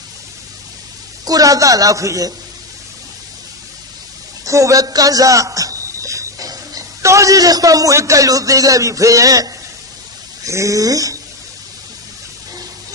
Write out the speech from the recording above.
ကိုရသလားဖေရဲ့။ ဟိုဘက်ကန်းစားတော်ကြီးလည်းမမွေးကြိုက်လို့သိခဲ့ပြီဖေရဲ့။ ဟေး။